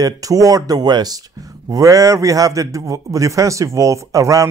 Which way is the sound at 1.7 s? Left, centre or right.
Right.